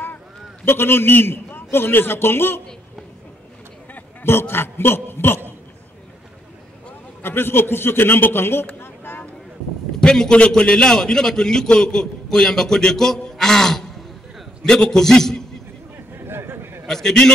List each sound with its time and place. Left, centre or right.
0.7 s a man's voice: left
4.2 s a man's voice: left
7.2 s a man's voice: left
9.9 s a sound: centre
10.6 s a man's voice: centre
16.2 s a sound: right
16.8 s a man's voice: centre